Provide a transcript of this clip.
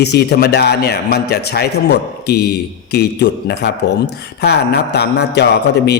DC ธรรมดาเนี่ยมันจะใช้ทั้งหมดกี่จุดนะครับผมถ้านับตามหน้าจอก็จะมี